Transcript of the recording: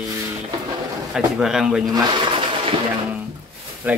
Ajibarang Banyumas yang